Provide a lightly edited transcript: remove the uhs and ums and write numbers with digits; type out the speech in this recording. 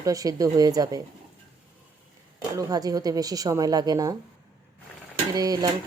সেদ্ধ হয়ে যাবে। আলু ভাজি হতে বেশি সময় লাগে না। ফিরে এলাম।